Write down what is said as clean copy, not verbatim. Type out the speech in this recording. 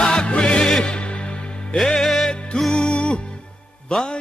Qui e tu vai.